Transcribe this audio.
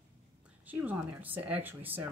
She was on there actually several.